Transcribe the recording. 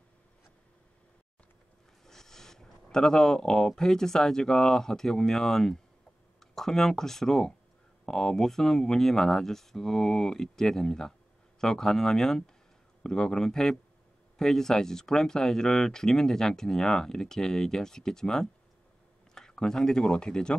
따라서 페이지 사이즈가 어떻게 보면 크면 클수록 못 쓰는 부분이 많아질 수 있게 됩니다. 그래서 가능하면 우리가 그러면 페이지 사이즈, 프레임 사이즈를 줄이면 되지 않겠느냐 이렇게 얘기할 수 있겠지만 그건 상대적으로 어떻게 되죠?